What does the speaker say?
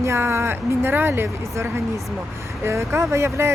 Мінералів із організму. Кава є.